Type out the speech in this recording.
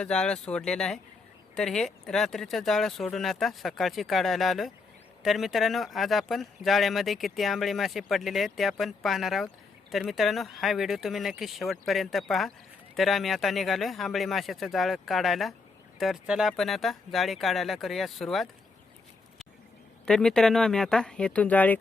जाळं सोडलेलं आहे. तर हे रात्रीचं जाळं सोडून आता सकाळची काढायला आलो आहे. तर मित्रांनो, आज आपण जाळ्यामध्ये किती आंबळी मासे पडलेले आहेत ते आपण पाहणार आहोत. तर मित्रांनो, हा व्हिडिओ तुम्ही नक्की शेवटपर्यंत पहा. तर आम्ही आता निघालो आहे आंबळी माशाचं जाळं काढायला. तर चला, आपण आता जाळी काढायला करूया सुरुवात. तर मित्रांनो, आम्ही आता येथून जाळी.